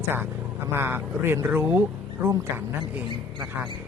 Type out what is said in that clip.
จะมาเรียนรู้ร่วมกันนั่นเองนะคะ